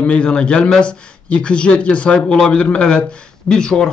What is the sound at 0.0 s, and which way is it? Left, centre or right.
A man's voice, left.